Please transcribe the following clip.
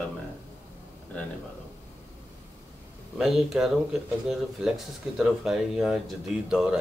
मैं रहने वाला हूँ। मैं ये कह रहा हूँ कि अगर फ्लेक्सिस की तरफ आए या जदीद दौर।